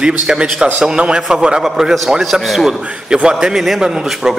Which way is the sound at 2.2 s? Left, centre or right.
Centre.